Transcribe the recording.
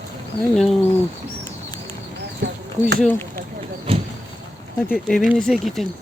Ana. Kuzum. Hadi evinize gidin.